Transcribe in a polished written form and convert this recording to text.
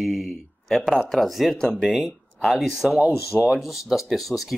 é para trazer também a lição aos olhos das pessoas que